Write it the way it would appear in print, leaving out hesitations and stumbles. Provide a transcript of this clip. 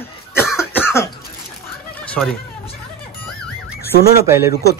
Sorry, सुनो ना पहले, रुको।